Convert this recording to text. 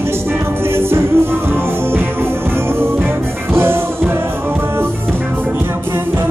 This town clear through. Well, well, well, you can.